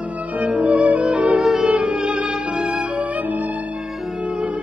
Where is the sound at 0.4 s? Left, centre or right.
Right.